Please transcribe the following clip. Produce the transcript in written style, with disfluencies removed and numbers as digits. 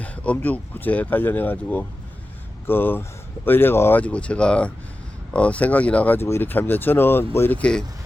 음주구제 관련해 가지고 그 의뢰가 와가지고 제가 생각이 나가지고 이렇게 합니다. 저는 뭐 이렇게.